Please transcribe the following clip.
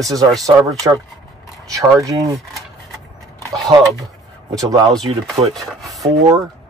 This is our Cybertruck charging hub, which allows you to put 4